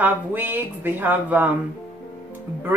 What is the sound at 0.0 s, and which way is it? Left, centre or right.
Speech, right.